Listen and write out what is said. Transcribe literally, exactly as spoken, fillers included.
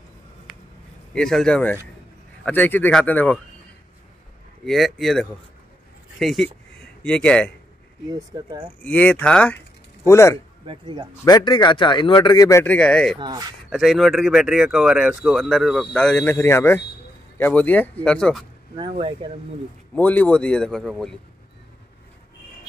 ये शलजम है। अच्छा एक चीज़ दिखाते हैं, देखो ये ये देखो ये क्या है? ये उसका था, ये था कूलर बैटरी का, बैटरी का। अच्छा इन्वर्टर की बैटरी का है। हाँ। अच्छा इन्वर्टर की बैटरी का कवर है, उसको अंदर दादाजी ने फिर यहाँ पे क्या बो दिया? सरसों ना, वो है क्या, मूली, मूली बो दी है। देखो इसमें मूली।